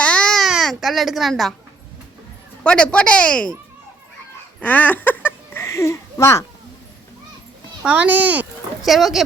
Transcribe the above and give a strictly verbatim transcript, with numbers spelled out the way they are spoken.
ஆ, கல் எடுக்கிறான்டா. போடு போடு. ஆ, வா பவானி. சரி, ஓகே.